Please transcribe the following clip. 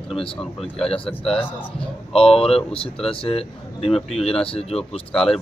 में इसका अनुकूलन किया जा सकता है। और उसी तरह से DMFT योजना से जो पुस्तकालय।